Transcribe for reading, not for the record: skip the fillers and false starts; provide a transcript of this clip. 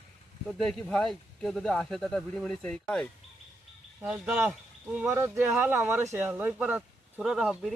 তো দেখি ভাই, কেউ যদি আসে তো একটা বিড়ি মিড়ি চাই খাই। দাঁড়াও, তোমারও যে হাল আমারও সে হাল, ওই পাড়া ছোড়ারা বিড়ি।